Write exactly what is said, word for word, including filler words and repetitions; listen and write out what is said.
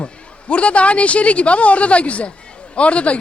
Burada daha neşeli gibi ama orada da güzel. Orada da